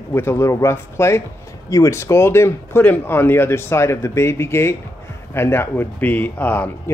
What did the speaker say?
With a little rough play, you would scold him, put him on the other side of the baby gate, and that would be,